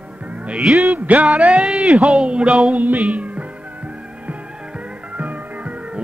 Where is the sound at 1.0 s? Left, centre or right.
Right.